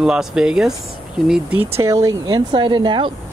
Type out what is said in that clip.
Las Vegas. If you need detailing inside and out,